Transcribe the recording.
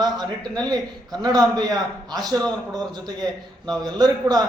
ಆ ನಿಟ್ಟಿನಲ್ಲಿ ಕನ್ನಡಾಂಬೆಯ ಆಶೀರ್ವಾದವನ್ನು ಕೊಡೋದ್ರ ಜೊತೆಗೆ ನಾವು ಎಲ್ಲರೂ ಕೂಡ.